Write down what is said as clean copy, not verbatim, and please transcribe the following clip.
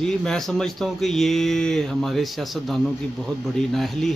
जी, मैं समझता हूँ कि ये हमारे सियासतदानों की बहुत बड़ी नाअहली।